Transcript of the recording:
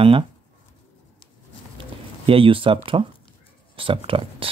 Here you subtract.